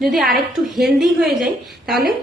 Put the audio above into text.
যদি আরেকটু হেলদি হয়ে যায় তাহলে।